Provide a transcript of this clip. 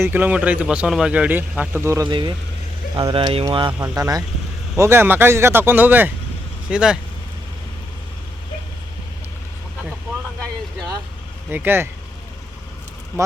5 kilometre ಐತಿ ಬಸವನ ಬಾಗೇವಾಡಿ, ಅಷ್ಟು ದೂರ ಅದೇವಿ. ಆದ್ರೆ ಇವ ಹೊಂಟಾನ. ಹೋಗ, ಮಕ ಗಿಕ ತಕೊಂಡ್ ಹೋಗ ಸೀದಾ. ಏಕೆ?